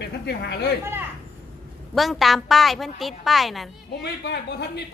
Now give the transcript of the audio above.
เป็นคันที่ 5 เลย เบิ่งตามป้าย เพิ่นติดป้ายนั่น บ่มีป้าย บ่ทันมี